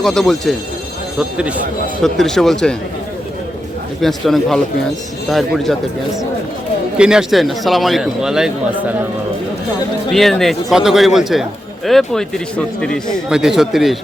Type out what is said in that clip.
কত বলছে? 36। 3600 বলছে। এই পেঁয়াজটা অনেক ভালো পেঁয়াজ, তাহেরপুরি জাতের পেঁয়াজ। কিনে আসছেন? আসসালামু আলাইকুম। ওয়ালাইকুম আসসালাম। পেঁয়াজ নেই। কত করে বলছে? এ 35 36। 35 36।